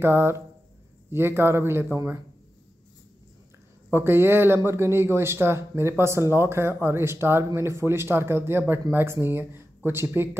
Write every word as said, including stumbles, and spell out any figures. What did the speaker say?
Car, ये car अभी लेता हूँ मैं। ओके, ये है लैम्बोर्गिनी इगोइस्टा, मेरे पास अनलॉक है और स्टार भी मैंने फुल स्टार कर दिया, बट मैक्स नहीं है। कुछ इपिक।